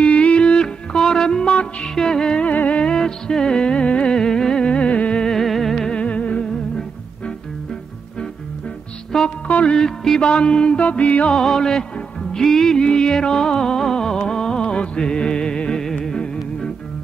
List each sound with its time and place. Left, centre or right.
0.0 s music: left
2.4 s music: left
2.9 s music: centre
5.2 s music: centre
5.9 s music: left
9.1 s music: centre
9.5 s music: left
9.8 s music: centre
10.9 s music: left
11.3 s music: centre